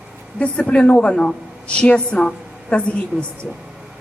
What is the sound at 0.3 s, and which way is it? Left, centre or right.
A woman's voice, left.